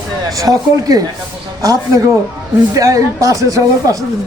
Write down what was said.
সকলকে আপনাকে পাশে, সবার পাশে।